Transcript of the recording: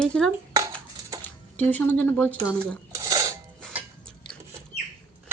দিয়েছিলাম টিউশনের জন্য, বলছিল অনুজা।